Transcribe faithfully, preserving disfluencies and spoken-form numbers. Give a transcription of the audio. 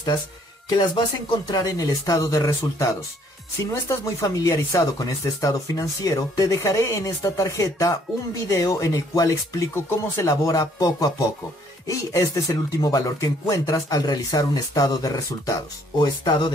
Que las vas a encontrar en el estado de resultados. Si no estás muy familiarizado con este estado financiero, te dejaré en esta tarjeta un video en el cual explico cómo se elabora poco a poco. Y este es el último valor que encuentras al realizar un estado de resultados o estado de